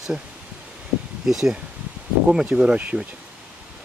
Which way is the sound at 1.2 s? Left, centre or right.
Centre.